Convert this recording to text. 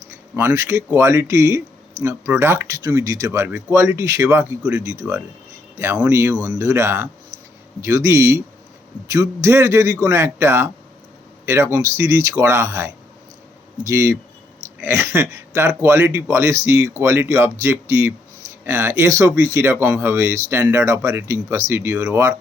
মানুষকে quality product তুমি দিতে পারবে, কোয়ালিটি সেবা কী করে দিতে পারবে। তেমনই বন্ধুরা, যদি যুদ্ধের যদি কোনো একটা এরকম সিরিজ করা হয় যে তার quality policy, quality objective, SOP কীরকম হবে, standard operating procedure, work.